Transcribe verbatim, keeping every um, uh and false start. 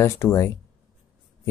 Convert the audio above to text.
Plus two i.